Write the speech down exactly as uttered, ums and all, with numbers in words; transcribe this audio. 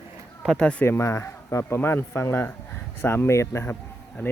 พัทธเสมาก็ประมาณฝั่งละ สาม เมตรนะครับ อันนี้